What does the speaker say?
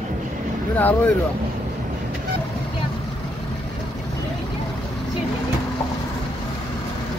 ഇതിന് 60 രൂപ.